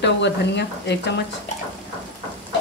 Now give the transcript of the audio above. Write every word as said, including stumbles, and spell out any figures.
हुआ धनिया एक चम्मच।